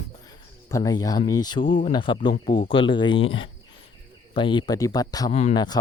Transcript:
ภรรยามีชู้นะครับหลวงปู่ก็เลย ไปปฏิบัติธรรมนะครับ